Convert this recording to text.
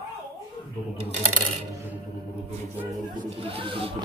ドロドロドロドロドロドロドロドロドロドロドロドロドロ。